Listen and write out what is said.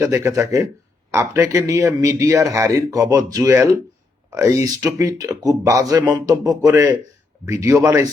দেখে থাকে, আপনাকে নিয়ে মিডিয়ার হাড়ির খবর জুয়েল এই স্টুপিড খুব বাজে মন্তব্য করে ভিডিও বানাইছে।